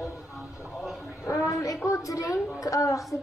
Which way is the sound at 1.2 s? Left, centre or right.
Left.